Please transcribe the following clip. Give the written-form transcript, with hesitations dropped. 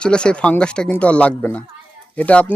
ছিল সেই ফাঙ্গাসটা কিন্তু আর লাগবে না। এটা আপনি।